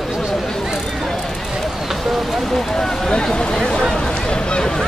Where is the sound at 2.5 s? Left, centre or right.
Centre.